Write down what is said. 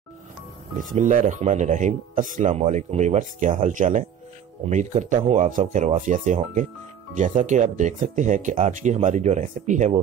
बिस्मिल्लाहिर्रहमानिर्रहीम। अस्सलाम वालेकुम व्यूअर्स, क्या हाल चाल है? उम्मीद करता हूँ आप सब खैर वाफियत से होंगे। जैसा कि आप देख सकते हैं कि आज की हमारी जो रेसिपी है वो